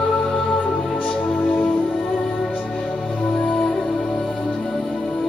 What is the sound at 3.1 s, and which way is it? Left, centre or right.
Music, left.